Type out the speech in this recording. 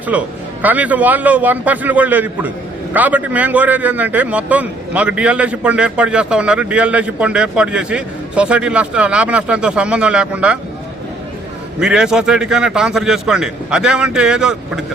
అసలు కనీసం వాళ్ళు 1% కూడా లేదు ఇప్పుడు. కాబట్టి మేము కోరేది ఏంటంటే మొత్తం మాకు డిఎల్ఐసి ఫండ్ ఏర్పాటు చేస్తా ఉన్నారు. డిఎల్ఐసి ఫండ్ ఏర్పాటు చేసి సొసైటీ లాభ నష్టంతో సంబంధం లేకుండా మీరు ఏ సొసైటీకైనా ట్రాన్స్ఫర్ చేసుకోండి. అదేమంటే ఏదో ఇప్పుడు